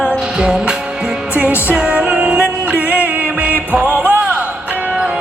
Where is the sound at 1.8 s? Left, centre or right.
Right.